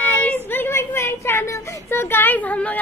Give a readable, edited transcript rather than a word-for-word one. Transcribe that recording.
Guys, welcome back to my channel. So guys, हम लोग।